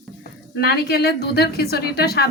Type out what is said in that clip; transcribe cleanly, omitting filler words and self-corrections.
নারিকেলের দুধের খিচুড়িটা।